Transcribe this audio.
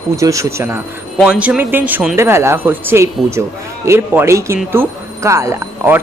পুজোর সূচনা। পঞ্চমীর দিন সন্ধেবেলা হচ্ছে এই পুজো। এরপরেই কিন্তু কাল।